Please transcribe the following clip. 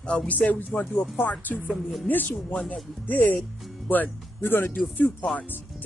We said we was going to do a part two from the initial one that we did, but we're going to do a few parts.